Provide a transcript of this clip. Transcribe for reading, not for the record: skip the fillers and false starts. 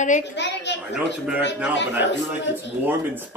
I know turmeric now, but I do like it's warm and spicy.